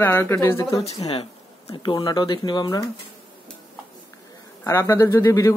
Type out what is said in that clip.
আর একটা ড্রেস দেখতে পাচ্ছি, হ্যাঁ একটু ওড়নাটাও দেখে নিব আমরা। আর আপনাদের যদি ভিডিও।